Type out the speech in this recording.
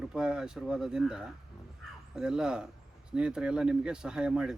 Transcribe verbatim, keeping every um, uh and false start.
ಕೃಪಾ ಆಶೀರ್ವಾದದಿಂದ ಅದೆಲ್ಲ ಸ್ನೇಹಿತರೆಲ್ಲ ನಿಮಗೆ ಸಹಾಯ ಮಾಡಿದ್ರು.